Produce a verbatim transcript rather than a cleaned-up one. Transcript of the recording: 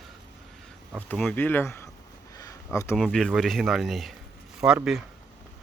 Автомобіля. Автомобіль в оригінальній фарбі.